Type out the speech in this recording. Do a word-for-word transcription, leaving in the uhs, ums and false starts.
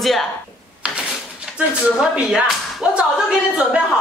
记，这纸和笔呀，我早就给你准备好。